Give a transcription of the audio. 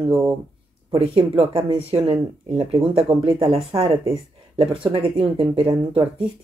Por ejemplo, acá mencionan en la pregunta completa las artes, la persona que tiene un temperamento artístico.